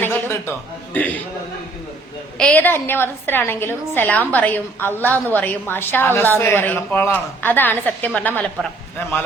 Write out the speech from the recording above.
ഏത് അന്യമതസ്ഥരാണെങ്കിലും സലാം പറയും, അള്ളാഹ് എന്ന് പറയും, മാഷാ അള്ളാഹ് എന്ന് പറയും. അതാണ് സത്യം പറഞ്ഞ മലപ്പുറം.